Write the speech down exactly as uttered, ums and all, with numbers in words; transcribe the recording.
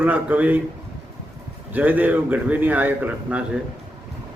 ના કવિ જયદેવ ગઢવીની આ એક રચના છે.